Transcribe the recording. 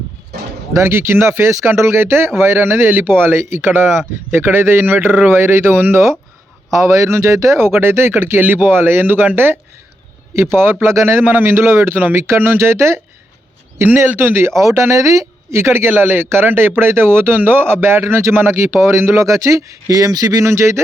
దానికి కింద ఫేస్ కంట్రోల్కి అయితే వైర్ అనేది వెళ్ళిపోవాలి. ఇక్కడ ఎక్కడైతే ఇన్వర్టర్ వైర్ అయితే ఉందో ఆ వైర్ నుంచి అయితే ఒకటైతే ఇక్కడికి వెళ్ళిపోవాలి. ఎందుకంటే ఈ పవర్ ప్లగ్ అనేది మనం ఇందులో పెడుతున్నాం. ఇక్కడ నుంచి అయితే ఇన్ని వెళ్తుంది, అవుట్ అనేది ఇక్కడికి వెళ్ళాలి. కరెంట్ ఎప్పుడైతే పోతుందో ఆ బ్యాటరీ నుంచి మనకి ఈ పవర్ ఇందులోకి వచ్చి ఈ ఎంసీబీ నుంచి అయితే.